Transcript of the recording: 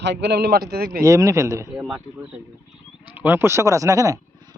থাকবে না, এমনি মাটিতে থাকবে। এমনি ফেল দেবে। মাটি করে থাকবে। ওখানে পরিষ্কার করা আছে না এখানে?